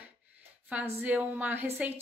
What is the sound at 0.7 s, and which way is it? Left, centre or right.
A woman's voice, right.